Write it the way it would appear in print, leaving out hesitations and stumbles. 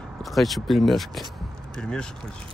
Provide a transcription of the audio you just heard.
Хочу пельмешки. Пельмешек хочешь?